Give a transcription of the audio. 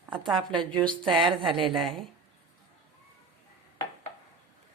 आता आपला ज्यूस तयार झालेला आहे.